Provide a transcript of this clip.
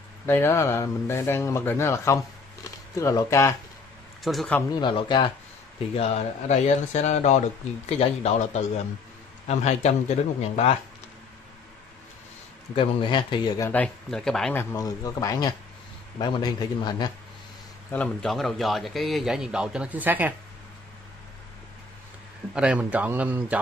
Đây đó là mình đang mặc định là 0, tức là loại K, số số 0 như là loại K. Thì ở đây nó sẽ đo được cái dải nhiệt độ là từ âm 200 cho đến 1300. Ok mọi người ha. Thì gần đây là cái bảng nè, mọi người có cái bảng nha, bảng mình đang hiển thị trên màn hình ha. Đó là mình chọn cái đầu dò và cái dải nhiệt độ cho nó chính xác ha. Ở đây mình chọn.